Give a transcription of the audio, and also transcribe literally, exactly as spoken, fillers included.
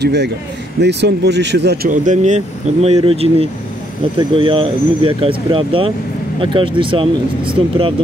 No i sąd Boży się zaczął ode mnie, od mojej rodziny, dlatego ja mówię, jaka jest prawda, a każdy sam z tą prawdą.